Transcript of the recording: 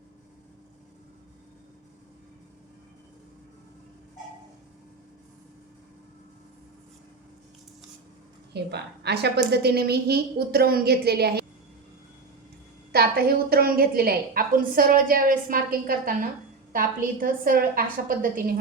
हे पहा, अशा पद्धतीने मी ही उतरवून घेतलेली आहे. तर आता हे उतरवून घेतलेले आहे. आपण सरळ ज्या वेळेस मार्किंग करताना तर आपली इथं सरळ अशा पद्धतीने.